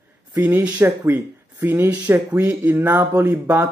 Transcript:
Finisce qui, il Napoli batte.